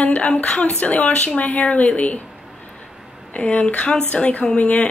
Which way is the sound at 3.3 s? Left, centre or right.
Left.